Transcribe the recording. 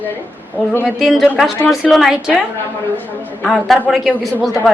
ওর রুমে তিনজন কাস্টমার ছিল নাইটে, আর তারপরে কেউ কিছু বলতে পারে।